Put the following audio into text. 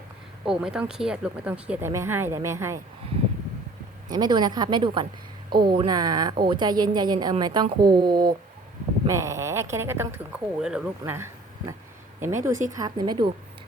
โอ้ไม่ต้องเครียดลูกไม่ต้องเครียดแต่แม่ให้แต่แม่ให้ เดี๋ยวแม่ดูนะครับแม่ดูก่อน โอ้นะโอ้ใจเย็นใจเย็นเออไม่ต้องขู่ แหมแค่นี้ก็ต้องถึงขู่แล้วเหรอลูกนะนะเดี๋ยวแม่ดูสิครับเดี๋ยวแม่ดู